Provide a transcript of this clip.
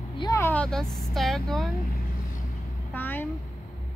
Ja, das ist Tarragon, Thyme.